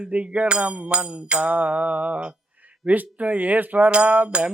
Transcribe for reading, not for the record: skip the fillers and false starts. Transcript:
దిగరమ్మంట Vishnu Eshwara.